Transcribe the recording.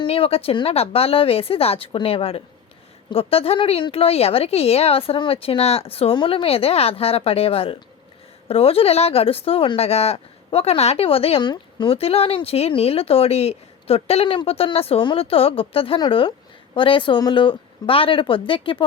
ఒక చిన్న డబ్బాలో వేసి దాచుకునేవాడు. గుప్తధనుడి ఇంట్లో ఎవరికి ఏ అవసరం వచ్చినా సోములు మీదే ఆధారపడేవారు. రోజులు ఇలా గడుస్తూ ఉండగా ఒకనాటి ఉదయం నూతిలో నుంచి నీళ్లు తోడి తొట్టెలు నింపుతున్న సోములతో గుప్తధనుడు, ఒరే సోములు, బారెడు పొద్దెక్కిపో.